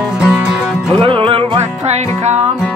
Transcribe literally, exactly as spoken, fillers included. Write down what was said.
Well, there's a little black train a coming.